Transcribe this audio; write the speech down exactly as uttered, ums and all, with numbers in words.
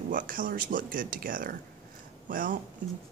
What colors look good together? Well,